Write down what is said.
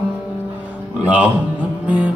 Well, all the